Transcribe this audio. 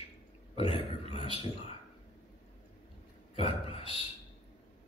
but have everlasting life. God bless.